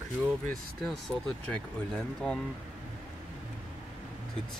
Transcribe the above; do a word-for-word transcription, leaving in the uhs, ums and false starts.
Kürbis der Sorte Jack O'Lantern tut.